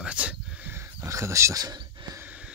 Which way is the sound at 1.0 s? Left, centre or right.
Right.